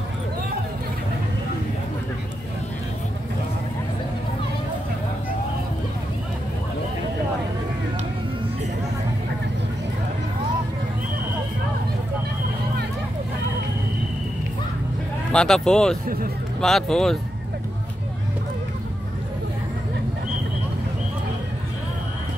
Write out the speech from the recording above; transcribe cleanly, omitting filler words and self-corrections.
Mantap bos, semangat bos.